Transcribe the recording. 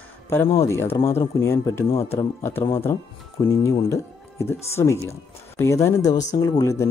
പരമാവധി അത്രമാത്രം കുനിയാൻ പറ്റുന്നു അത്രമാത്രം കുനിഞ്ഞുകൊണ്ട് ഇത് ശ്രമിക്കുക. അപ്പോൾ ഏതാനും ദിവസങ്ങൾക്കുള്ളിൽ തന്നെ.